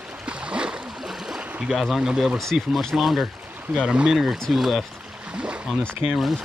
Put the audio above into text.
You guys aren't gonna be able to see for much longer. We got a minute or two left on this camera. This